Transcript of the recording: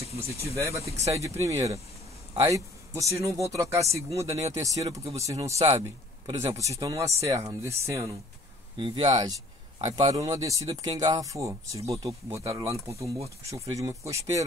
Que você tiver, vai ter que sair de primeira. Aí vocês não vão trocar a segunda nem a terceira porque vocês não sabem. Por exemplo, vocês estão numa serra, descendo, em viagem. Aí parou numa descida porque engarrafou. Vocês botaram lá no ponto morto, puxou o freio de mão e ficou esperando.